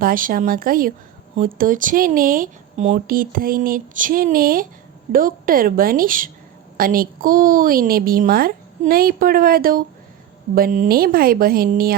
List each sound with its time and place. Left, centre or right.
0.0 s speech: right